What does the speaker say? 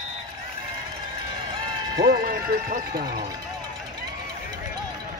For a Lancer touchdown.